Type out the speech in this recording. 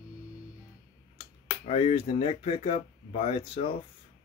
Alright, here's the neck pickup by itself.